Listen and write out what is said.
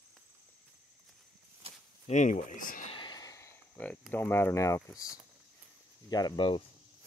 Anyways, but it don't matter now because you got it both.